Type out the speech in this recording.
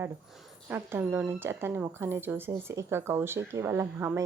అద్దంలో నుంచి అతని ముఖాన్ని చూసేసి. ఇక కౌశికి వాళ్ళ మామయ్య.